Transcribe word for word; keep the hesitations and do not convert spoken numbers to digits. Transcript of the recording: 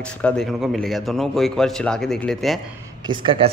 का देखने को मिलेगा। दोनों को एक बार चला के देख लेते हैं कि इसका कैसा।